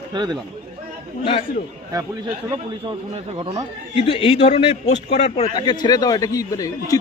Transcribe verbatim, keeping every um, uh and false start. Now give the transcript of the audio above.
ছেড়ে দিলাম। না। হ্যাঁ, পুলিশ এসেছিল, পুলিশও শুনেছে ঘটনা। কিন্তু এই ধরনের পোস্ট করার পরে তাকে ছেড়ে দেওয়া, এটা কি মানে উচিত?